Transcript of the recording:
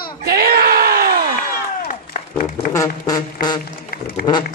¡Que viva!